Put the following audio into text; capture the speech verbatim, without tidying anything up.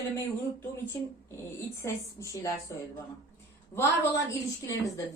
Söylemeyi unuttuğum için iç ses bir şeyler söyledi bana. Var olan ilişkilerinizde.